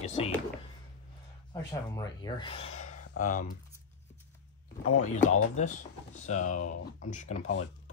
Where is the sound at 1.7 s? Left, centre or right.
Centre.